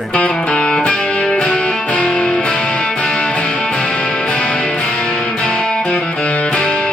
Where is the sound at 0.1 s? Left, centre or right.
Left.